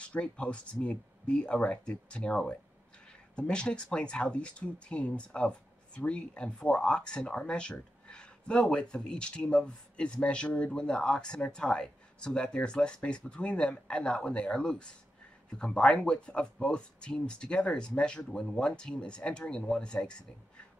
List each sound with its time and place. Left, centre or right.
0.0 s speech: left